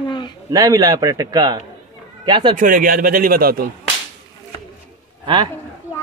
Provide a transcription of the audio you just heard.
नहीं मिला है पर्यटक का। क्या सब छोड़ेगी आज जल्दी बताओ तुम। हाँ?